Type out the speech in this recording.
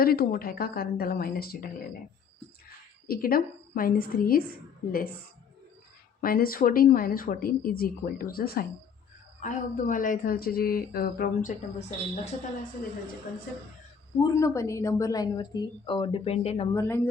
तरी तो मोठा आहे. का? कारण त्याला मायनसचे टाकलेलं आहे. इकडं -3 is less, -14 -14 is equal to the sign. I hope तुम्हाला इथलचे जे problem set number 7 लक्षात आलं असेल. इथलचे कन्सेप्ट पूर्णपणे नंबर लाईनवरती डिपेंड आहे. Number line.